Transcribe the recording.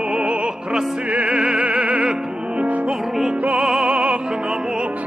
К рассвету в руках намокших.